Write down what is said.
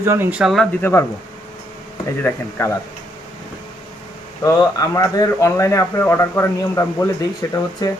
ইনশাল্লাহ দিতে পারবো। এই যে দেখেন কালার। তো আমাদের অনলাইনে আপনার অর্ডার করার নিয়মটা আমি বলে দিই, সেটা হচ্ছে।